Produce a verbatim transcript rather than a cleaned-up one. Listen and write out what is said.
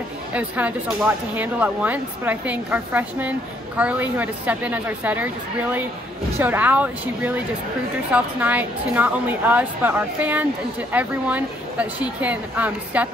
It was kind of just a lot to handle at once, but I think our freshman, Carly, who had to step in as our setter, just really showed out. She really just proved herself tonight to not only us, but our fans and to everyone that she can um, step